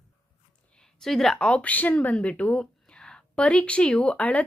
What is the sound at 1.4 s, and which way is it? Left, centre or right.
Speech, left.